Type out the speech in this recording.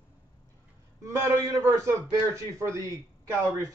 Metal Universe of Baertschi for the Calgary.